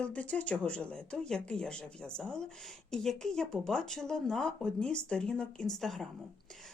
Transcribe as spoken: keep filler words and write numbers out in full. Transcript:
Дитячого жилету, який я вже в'язала і який я побачила на одній з сторінок інстаграму.